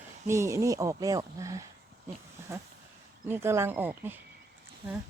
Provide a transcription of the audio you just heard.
นี่ออกแล้วนะคะนี่นะคะ นี่กำลังออกนี่ นะ